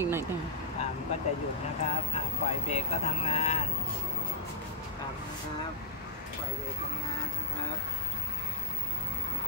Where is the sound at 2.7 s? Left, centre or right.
Left.